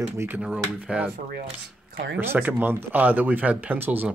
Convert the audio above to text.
Week in a row we've had. Oh, for reals. Coloring books? Or second month that we've had pencils in a